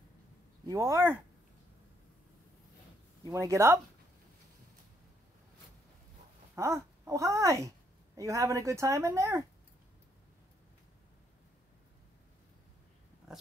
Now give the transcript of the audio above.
You are? You want to get up? Huh? Oh, hi. Are you having a good time in there? That's